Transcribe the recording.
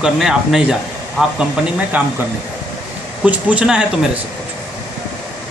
करने आप नहीं जा रहे, आप कंपनी में काम करने जा रहे। कुछ पूछना है तो मेरे से पूछो।